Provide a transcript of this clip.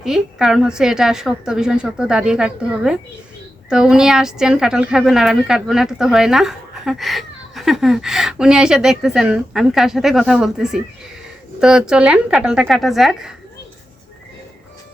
কি কারণ হচ্ছে এটা শক্ত, ভীষণ শক্ত, দা দিয়ে কাটতে হবে। তো উনি আসছেন কাঁঠাল খাবেন, আর আমি কাটবো না, এটা তো হয় না। উনি এসে দেখতেছেন আমি কার সাথে কথা বলতেছি। তো চলেন কাঁঠালটা কাটা যাক।